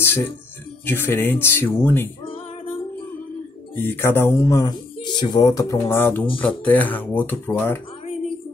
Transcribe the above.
Diferentes se unem e cada uma se volta para um lado, um para a terra, o outro para o ar.